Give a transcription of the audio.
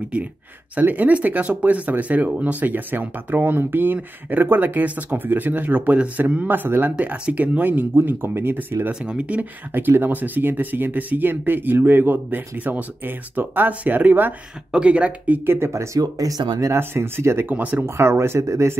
Omitir, ¿sale? En este caso puedes establecer, no sé, ya sea un patrón, un pin. Recuerda que estas configuraciones lo puedes hacer más adelante, así que no hay ningún inconveniente si le das en omitir. Aquí le damos en siguiente, siguiente, siguiente y luego deslizamos esto hacia arriba. Ok, crack, ¿y qué te pareció esta manera sencilla de cómo hacer un hard reset desde